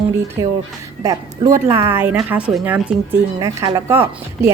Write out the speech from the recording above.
Detail แบบลวดลายนะคะ สวยงามจริง ๆนะคะ แล้วก็เหรียญ